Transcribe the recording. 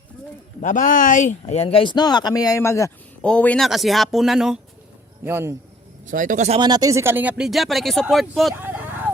Bye-bye. Ayan guys, no, kami ay mag-uwi na kasi hapon na, no. Yon. So ito kasama natin si Kalingap Lydia, palaki support po.